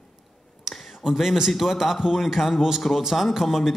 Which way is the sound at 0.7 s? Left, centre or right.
Centre.